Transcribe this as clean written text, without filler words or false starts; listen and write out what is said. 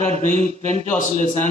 Doing 20 oscillation.